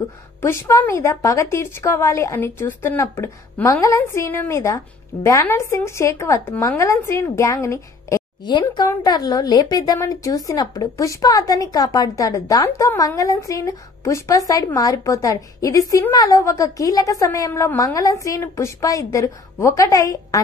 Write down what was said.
పుష్ప మీద పగ తీర్చుకోవాలి అని చూస్తున్నప్పుడు మంగళం శ్రీను మీద బ్యానర్ సింగ్ షేకావత్ మంగళం శ్రీను గ్యాంగ్ ని ఎన్కౌంటర్ లో లేపేద్దామని చూసినప్పుడు పుష్ప అతన్ని కాపాడుతాడు. దాంతో మంగళం శ్రీను పుష్ప సైడ్ మారిపోతాడు. ఇది సినిమాలో ఒక కీలక సమయంలో మంగళం శ్రీను పుష్ప ఇద్దరు ఒకటై.